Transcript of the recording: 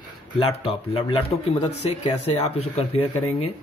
Laptop की मदद से कैसे आप इसको कॉन्फ़िगर करेंगे।